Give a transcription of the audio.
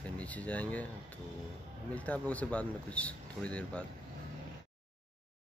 फिर नीचे जाएंगे। तो मिलते हैं आप लोगों से बाद में, कुछ थोड़ी देर बाद।